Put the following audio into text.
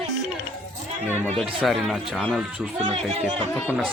మీరు మొదటిసారి నా ఛానల్ చూస్తున్నట్టయితే తప్పకుండా.